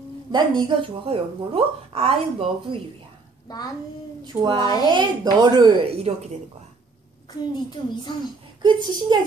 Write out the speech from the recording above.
난 네가 좋아가 영어로 I love you야. 난 좋아해 너를 이렇게 되는 거야. 근데 좀 이상해. 그치, 신기하지?